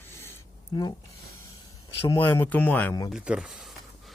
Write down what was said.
Ну, що маємо, то маємо. Фільтр.